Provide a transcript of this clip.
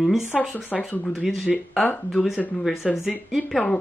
J'ai mis 5 sur 5 sur Goodreads, j'ai adoré cette nouvelle, ça faisait hyper longtemps.